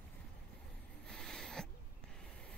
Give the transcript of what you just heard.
(no speech)